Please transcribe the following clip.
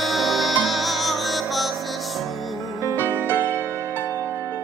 Effacer.